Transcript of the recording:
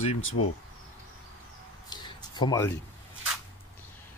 72 vom Aldi.